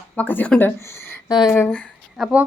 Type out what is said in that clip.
മക്കത്തെ കൊണ്ട്. അപ്പോൾ.